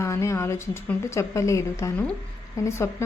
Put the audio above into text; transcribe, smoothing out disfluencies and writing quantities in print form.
అని ఆలోచించుకుంటూ చెప్పలేదు తను. కానీ స్వప్న.